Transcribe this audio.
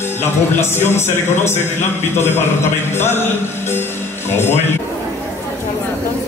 La población se le conoce en el ámbito departamental como el...